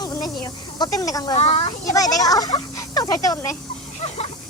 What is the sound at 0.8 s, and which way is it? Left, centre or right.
Speech, centre.